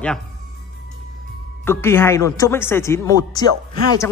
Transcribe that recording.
Nha. Cực kỳ hay luôn, chốt mic C9 1.200.000.